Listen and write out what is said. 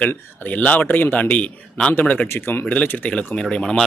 அது எல்லாவற்றையும் தாண்டி நாம் தமிழர் கட்சிக்கும் விடுதலை சிறுத்தைகளுக்கும் என்னுடைய மனமார்ந்த.